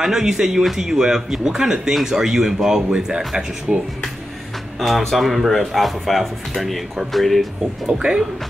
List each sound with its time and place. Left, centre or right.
0.0 s a man's voice: centre
4.7 s speech: centre